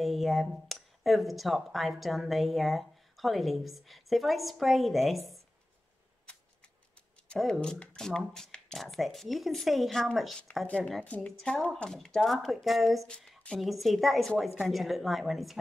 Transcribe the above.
The over the top, I've done the holly leaves. So if I spray this, oh, come on, that's it. You can see how much, I don't know, can you tell how much darker it goes? And you can see that is what it's going to look like when it's